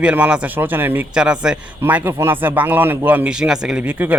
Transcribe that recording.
মাল আছে, 16 চ্যানেলের মিক্সচার আছে, মাইক্রোফোন আছে, বাংলা অনেকগুলো মেশিন আছে, এগুলি বিক্রি করে।